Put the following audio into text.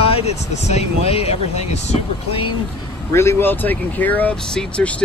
It's the same way. Everything is super clean, really well taken care of. Seats are still